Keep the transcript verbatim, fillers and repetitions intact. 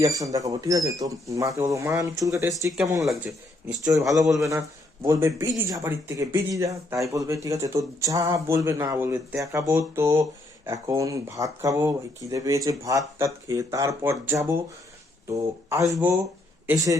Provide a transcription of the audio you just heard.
Reaction দেখাবো, ঠিক আছে? তো মাকে বলবো, মা আমি চুল কেটে এসেছি, কেমন লাগছে? নিশ্চয়ই ভালো বলবে না, বলবে বেরিয়ে যা বাড়ির থেকে, বেরিয়ে যা, তাই বলবে, ঠিক আছে? তো যা বলবে না বলবে দেখাবো। তো এখন ভাত খাবো ভাই, খিদে পেয়েছে, ভাত টাত খেয়ে তারপর যাব। তো আসবো এসে।